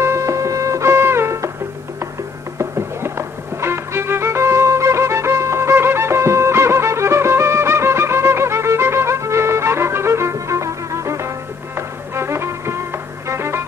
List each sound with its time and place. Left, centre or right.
0.0 s music: right
2.6 s music: right